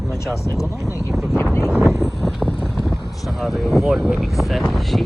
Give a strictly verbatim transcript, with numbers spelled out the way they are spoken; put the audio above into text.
Одночасно економний і прохідний. Нагадую, Volvo X C шість.